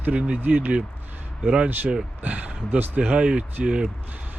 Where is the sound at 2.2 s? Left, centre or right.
Right.